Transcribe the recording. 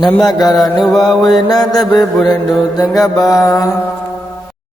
Namakārānubhāvena sabbe pūrentu saṅkappā.